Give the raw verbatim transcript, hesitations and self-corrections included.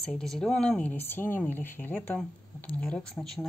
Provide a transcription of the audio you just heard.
Или зеленым, или синим, или фиолетовым. Вот он, лирекс начинает.